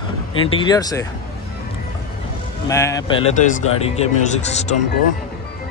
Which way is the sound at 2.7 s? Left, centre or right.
Centre.